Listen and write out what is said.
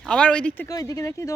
আবার ওই দিক থেকে ওই দিকে দেখি।